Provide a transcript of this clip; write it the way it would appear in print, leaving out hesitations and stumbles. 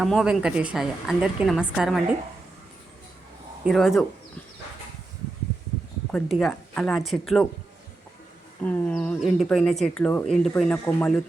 నమో వెంకటేశాయ. అందరికీ నమస్కారం అండి. ఈరోజు కొద్దిగా అలా చెట్లు, ఎండిపోయిన చెట్లు, ఎండిపోయిన కొమ్మలు.